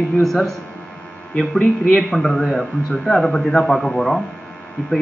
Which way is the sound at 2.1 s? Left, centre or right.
Centre.